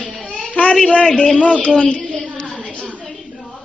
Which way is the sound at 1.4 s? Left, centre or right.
Left.